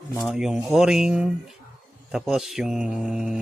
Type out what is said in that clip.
Yung o-ring, tapos yung